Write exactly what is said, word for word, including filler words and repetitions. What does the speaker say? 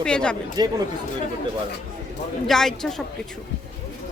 পেয়ে যাবেন। যে কোনো কিছু তৈরি করতে পারবেন। যা ইচ্ছা সব কিছু।